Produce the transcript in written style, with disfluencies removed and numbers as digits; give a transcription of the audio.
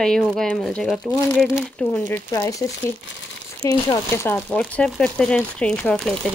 चाहिए होगा ये मिल जाएगा 200 में, 200 प्राइस इसकी। स्क्रीनशॉट के साथ व्हाट्सएप करते रहें, स्क्रीनशॉट लेते।